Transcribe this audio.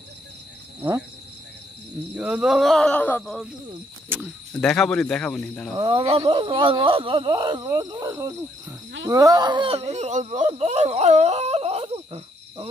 হ্যাঁ? দেখাবো নি, দেখাবো নি, দাঁড়াও।